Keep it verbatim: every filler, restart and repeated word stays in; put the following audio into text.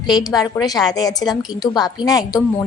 Plate বার করে সাজাতে যাচ্ছিলাম, কিন্তু বাপি না একদম মনে।